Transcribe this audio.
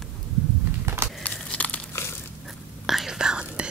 I found